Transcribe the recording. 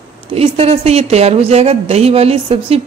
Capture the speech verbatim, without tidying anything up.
तो इस तरह से ये तैयार हो जाएगा दही वाली सब्जी।